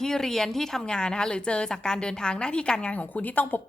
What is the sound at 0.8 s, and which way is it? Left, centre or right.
A woman's voice, left.